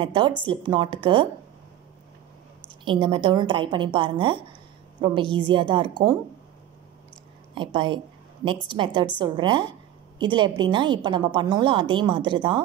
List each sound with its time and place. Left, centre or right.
0.0 s a woman's voice: centre
2.8 s a woman's voice: centre
7.5 s a woman's voice: centre